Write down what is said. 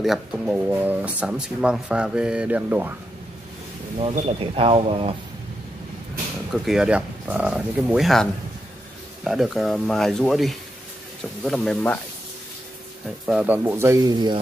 Đẹp, tông màu xám xi măng pha với đen đỏ, nó rất là thể thao và cực kỳ đẹp. Và những cái mối hàn đã được mài rũa đi, trông rất là mềm mại. Đấy, và toàn bộ dây thì